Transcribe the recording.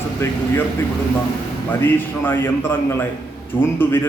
ആകാശത്തേക്ക് ഉയർത്തിവിടുന്ന പരീക്ഷണ യന്ത്രങ്ങളെ ചൂണ്ടുവിരൽ.